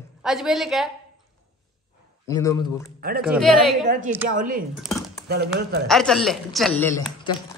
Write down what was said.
आज बेले क्या? ये दो मत बोल। अरे चल ले, चल ले, ले चल।